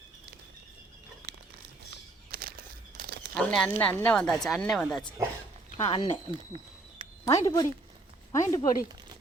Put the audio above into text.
அண்ணன் அண்ணன் அண்ணன் வந்தாச்சு, அண்ணன் வந்தாச்சு. ஆ அண்ணன் வாங்கிட்டு போடி, வாங்கிட்டு போடி.